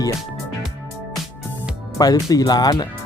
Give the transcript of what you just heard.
อ่ะ84 ล้านอ่ะ